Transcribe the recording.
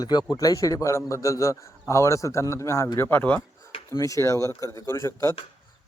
किंवा कुठल्याही शेळीपालनाबद्दल जर आवड असेल, त्यांना तुम्ही हा व्हिडिओ पाठवा. तुम्ही शेळ्या वगैरे खरेदी करू शकतात.